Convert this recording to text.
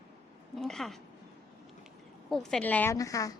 นี่ค่ะ ผูกเสร็จแล้วนะคะ